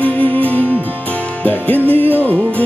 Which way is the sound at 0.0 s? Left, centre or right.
Left.